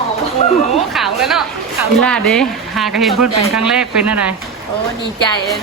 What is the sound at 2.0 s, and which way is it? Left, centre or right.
Speech, centre.